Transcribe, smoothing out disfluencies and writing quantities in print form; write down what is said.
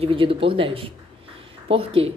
Dividido por 10. Por quê?